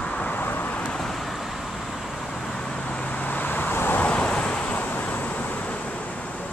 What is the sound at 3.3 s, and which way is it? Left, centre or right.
Vehicle, left.